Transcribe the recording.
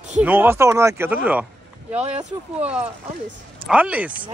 Nova Star Nike, tror du då? Ja, jag tror på Alice. Alice?